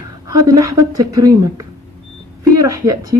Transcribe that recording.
هذه لحظة تكريمك، في راح يأتي.